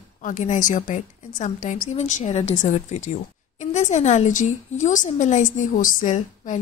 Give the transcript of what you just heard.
organize your bed, and sometimes even share a dessert with you. In this analogy, you symbolize the host cell while